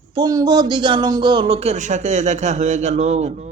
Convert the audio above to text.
পঙ্গ দিগালঙ্গ লোকের সাথে দেখা হয়ে গেল।